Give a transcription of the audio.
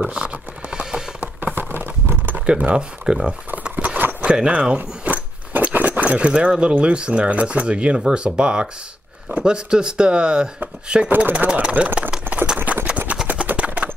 Good enough, good enough. Okay, now, because they are a little loose in there, and this is a universal box, let's just shake the living hell out of it.